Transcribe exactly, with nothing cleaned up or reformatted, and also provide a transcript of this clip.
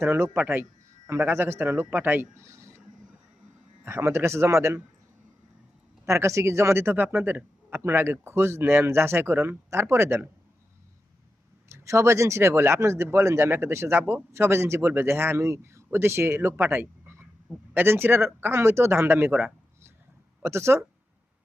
লোক পাঠাই, আমরা কাজাখস্তানে লোক পাঠাই, আমাদের কাছে জমা দেন। তার কাছে কি জমা দিতে হবে আপনাদের? আপনারা আগে খোঁজ নেন, যাচাই করেন, তারপরে দেন। সব এজেন্সিরাই বলে, আপনি যদি বলেন যে আমি একটা দেশে যাব, সব এজেন্সি বলবে যে হ্যাঁ আমি ওই দেশে লোক পাঠাই। এজেন্সিরা কাম হইতো ধান্দামি করা, অথচ।